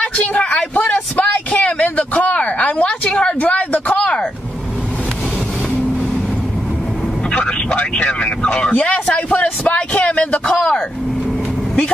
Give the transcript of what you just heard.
Watching her. I put a spy cam in the car. I'm watching her drive the car. You put a spy cam in the car? Yes, I put a spy cam in the car.